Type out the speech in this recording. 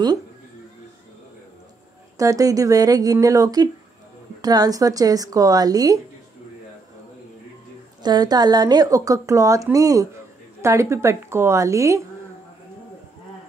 తర్వాత ఇది వేరే గిన్నెలోకి ట్రాన్స్ఫర్ చేసుకోవాలి. తర్వాత అలానే ఒక క్లాత్ని తడిపి పెట్టుకోవాలి.